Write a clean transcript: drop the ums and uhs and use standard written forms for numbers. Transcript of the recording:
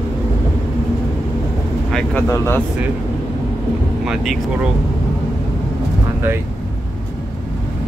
I cut the last madikoro and I.